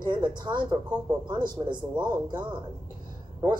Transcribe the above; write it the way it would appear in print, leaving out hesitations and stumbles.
The time for corporal punishment is long gone. North.